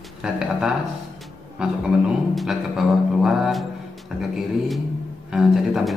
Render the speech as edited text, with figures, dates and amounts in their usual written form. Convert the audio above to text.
Slide ke atas, masuk ke menu, slide ke bawah keluar, slide ke kiri. Nah, jadi tampilan.